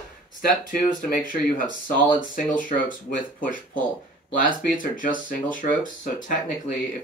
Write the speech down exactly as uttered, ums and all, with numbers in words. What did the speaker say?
Step two is to make sure you have solid single strokes with push-pull. Blast beats are just single strokes, so technically if